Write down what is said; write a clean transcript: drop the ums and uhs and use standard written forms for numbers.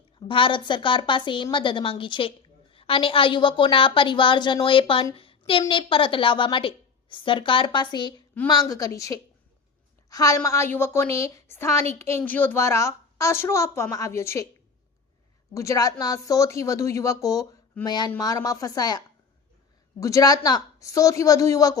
ભારત સરકાર પાસે મદદ માંગી છે અને આ યુવકોના પરિવારજનોએ પણ તેમને પરત લાવવા માટે સરકાર પાસે માંગ કરી છે. હાલમાં આ યુવકોને સ્થાનિક એનજીઓ દ્વારા આશરો આપવામાં આવ્યો છે. ગુજરાતના 100થી વધુ યુવકો મ્યાનમારમાં ફસાયા. ગુજરાતના 100થી વધુ યુવકો.